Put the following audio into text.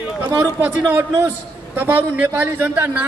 तपाईँहरू पछि नहट्नुहोस्, तपाईँहरू नेपाली जनता।